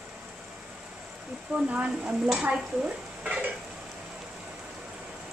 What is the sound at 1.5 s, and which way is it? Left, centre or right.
Speech, right.